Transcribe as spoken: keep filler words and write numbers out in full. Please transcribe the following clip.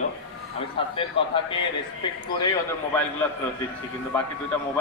আমি ছাত্রের কথাকে রেসপেক্ট করেই ওদের মোবাইলগুলো ফেরত দিচ্ছি, কিন্তু বাকি দুইটা মোবাইল।